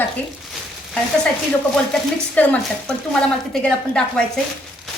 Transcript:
जाते, कारण कसं आहे, ती लोक बोलतात मिक्स कर म्हणतात, पण तुम्हाला मला तिथे गेला पण दाखवायचं आहे.